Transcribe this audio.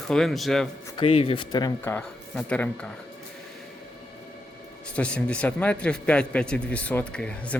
Хвилин вже в Києві в Теремках, на Теремках. 170 метрів, 5-5,2 сотки.